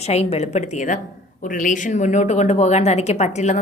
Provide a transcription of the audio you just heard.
ഷൈൻ വെളിപ്പെടുത്തിയത്. ഒരു റിലേഷൻ മുന്നോട്ട് കൊണ്ടുപോകാൻ തനിക്ക് പറ്റില്ലെന്ന്.